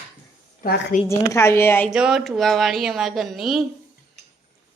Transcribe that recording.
ભાખરી જીન ખાવી આવી જાઓ, ટુવાવાળી અમારા ઘરની.